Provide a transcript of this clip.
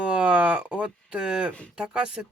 От така ситуація.